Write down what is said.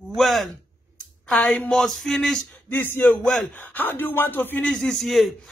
Well. I must finish this year well. How do you want to finish this year?